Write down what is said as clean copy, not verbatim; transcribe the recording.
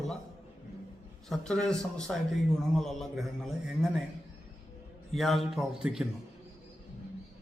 സത്വരജസമസായിട്ട് ഈ ഗുണങ്ങളുള്ള ഗ്രഹങ്ങൾ എങ്ങനെ ഇയാൾ പ്രവർത്തിക്കുന്നു.